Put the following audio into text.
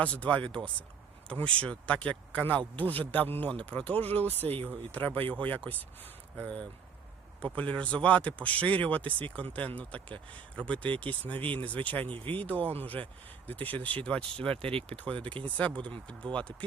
Два відоси. Тому що так як канал дуже давно не продовжувався, і треба його якось популяризувати, поширювати свій контент, ну таке, робити якісь нові незвичайні відео. Ну, вже 2024 рік підходить до кінця, будемо підбивати.